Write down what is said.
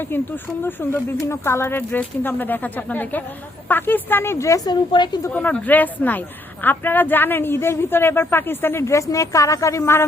কিন্তু সুন্দর সুন্দর বিভিন্ন কালারের ড্রেস কিন্তু আমরা দেখাচ্ছি আপনাদেরকে। পাকিস্তানি ড্রেসের উপরে কিন্তু কোনো ড্রেস নাই। আপনারা জানেন ঈদের ভিতরে এবার পাকিস্তানি ড্রেস নিয়ে কারাকারি মারা।